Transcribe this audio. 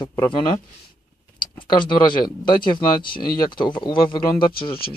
Poprawione. W każdym razie dajcie znać, jak to u Was wygląda, czy rzeczywiście.